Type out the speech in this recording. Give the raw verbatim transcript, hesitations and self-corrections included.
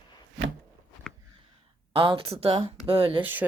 Altı da böyle şöyle.